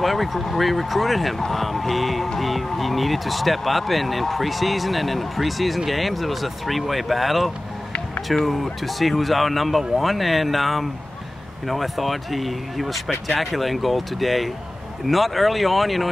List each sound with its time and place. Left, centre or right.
0.0 s speech: centre